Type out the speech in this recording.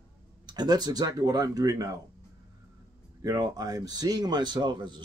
And that's exactly what I'm doing now. You know, I'm seeing myself as a